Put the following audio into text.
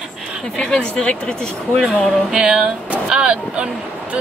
Dann fühlt man sich direkt richtig cool im Auto. Ja. Ah, und